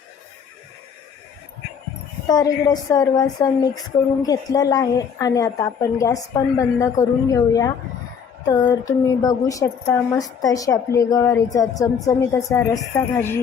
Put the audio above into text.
तर इकडे सर्व असं मिक्स करून घेतलेलं आहे आणि आता आपण गॅस पण बंद करून घेऊया. तर तुम्ही बघू शकता, मस्त अशी आपली गवारीचा चमचमीत असा रस्सा भाजी.